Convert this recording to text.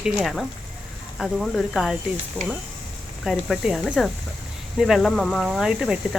ാണ്. അതുകൊണ്ട് ഒരു 1/4 ടീസ്പൂണ് കരിപ്പട്ടിയാണ് ചേർത്തത്. ഇനി വെള്ളം നന്നായിട്ട് വെട്ടി.